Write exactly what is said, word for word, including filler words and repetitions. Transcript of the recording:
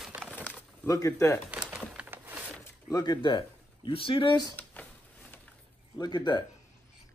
Look at that. Look at that. You see this? Look at that.